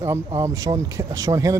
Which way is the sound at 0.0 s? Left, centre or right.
Centre.